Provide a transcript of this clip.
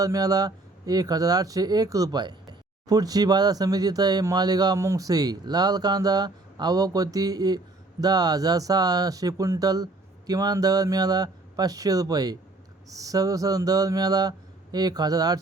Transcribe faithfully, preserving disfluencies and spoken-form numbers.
मिळाला एक हजार आठशे एक रुपये. पुढची बाजार समितीत आहे मालेगाव मुंगसे. लाल कांदा आवक होती ए दहा हजार सहाशे क्विंटल. किमान दर मिळाला पाचशे रुपये. सर्वसाधारण दर मिळाला एक हजार आठ.